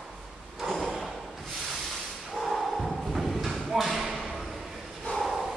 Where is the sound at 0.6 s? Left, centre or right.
Centre.